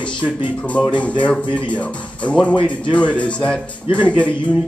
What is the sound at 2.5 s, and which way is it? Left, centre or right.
Speech, left.